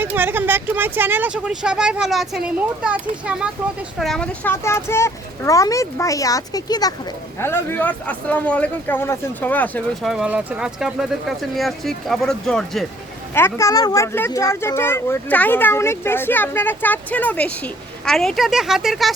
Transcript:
Welcome back to my channel. আশা করি সবাই ভালো আছেন। এই মুহূর্তে আছি শ্যামা ক্লথ স্টোরে। আমাদের সাথে আছে রমিত ভাইয়া। আজকে কি দেখাবে? হ্যালো ভিউয়ার্স, আসসালামু আলাইকুম। কেমন আছেন সবাই? আশা করি সবাই ভালো আছেন। আজকে আপনাদের কাছে নিয়ে আসছি আবারও জর্জেট। এক কালার ওয়েটলেস জর্জেটের চাহিদা অনেক বেশি, আপনারা চাচ্ছেনও বেশি। আর এটা দিয়ে হাতের কাজ।